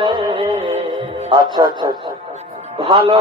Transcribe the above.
আচ্ছা আচ্ছা আচ্ছা। ভালো।